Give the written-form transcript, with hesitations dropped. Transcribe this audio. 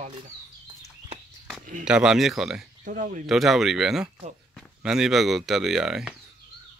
ဒါဘာမြစ်ခေါ်လဲ ဒုဋ္ဌဝတီ ဒုဋ္ဌဝတီပဲနော် ဟုတ်။ မန္တလေးဘက်ကိုတက်လို့ရတယ်။